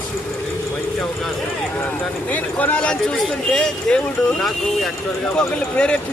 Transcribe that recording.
మంచి అవకాశం ఈ గ్రంథాన్ని నేను కొనాలని చూస్తుంటే దేవుడు నాకు యాక్చువల్గా ఇంకొకరిని ప్రేరేపి.